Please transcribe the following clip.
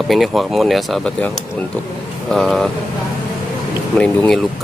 Ini hormon ya sahabat ya, untuk melindungi luka.